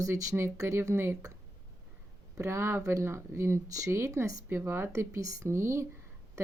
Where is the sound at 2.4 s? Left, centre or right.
Right.